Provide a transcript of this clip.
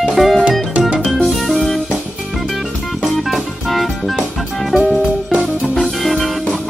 (no speech)